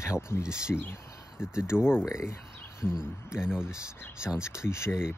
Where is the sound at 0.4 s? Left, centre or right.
Centre.